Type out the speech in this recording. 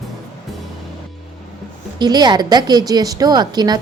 ಇಲ್ಲಿ ಅರ್ಧ ಕೆಜಿಯಷ್ಟು ಅಕ್ಕಿನ.